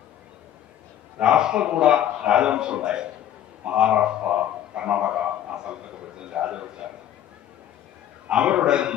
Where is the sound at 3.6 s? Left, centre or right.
Right.